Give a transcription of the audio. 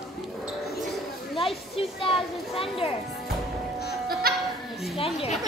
Nice 2000 Fender. Nice Fender.